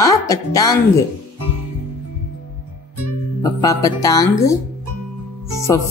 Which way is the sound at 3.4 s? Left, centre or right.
Centre.